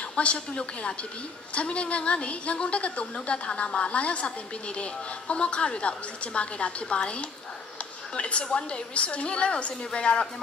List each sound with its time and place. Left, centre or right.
0.1 s a woman's voice: left
5.3 s a woman's voice: left